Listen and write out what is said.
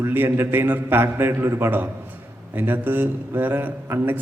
Fully entertainer packed ആയിട്ടുള്ളൊരു പടമാണ്. അതിന്റെ അകത്ത് വേറെ.